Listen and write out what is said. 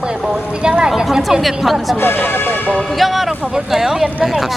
방청객 반응 좋네요. 구경하러 가볼까요? 네, 갑시다.